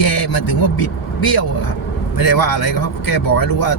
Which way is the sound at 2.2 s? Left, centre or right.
Left.